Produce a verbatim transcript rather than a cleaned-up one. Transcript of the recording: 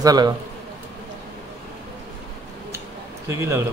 कैसा लगा? ठीक ही लग रहा।